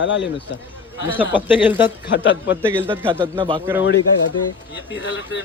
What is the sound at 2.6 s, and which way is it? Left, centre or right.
A man's voice, centre.